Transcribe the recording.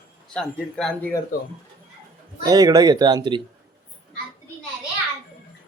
शांतीत क्रांती करतो. ए, इकडे घेतोय अंतरी. आत्री नाही रे, आत्री.